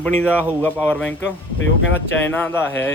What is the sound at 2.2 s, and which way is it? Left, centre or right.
Speech, centre.